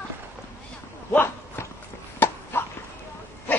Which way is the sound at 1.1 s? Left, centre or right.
Left.